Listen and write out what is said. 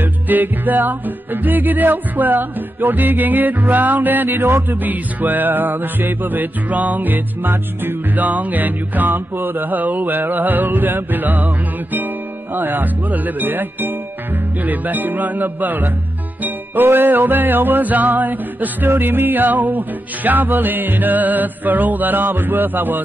Dig it there, dig it elsewhere. You're digging it round and it ought to be square. The shape of it's wrong, it's much too long, and you can't put a hole where a hole don't belong. I ask, what a liberty, eh? Nearly bashed him right in the bowler. Oh, well, there was I, a sturdy me oh, shoveling earth for all that I was worth. I was.